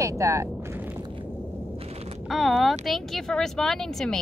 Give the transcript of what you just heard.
That. Oh, thank you for responding to me.